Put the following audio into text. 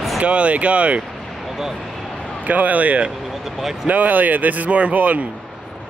Go, Elliot, go. Hold on. Go, Elliot. People who want to buy No, Elliot, this is more important.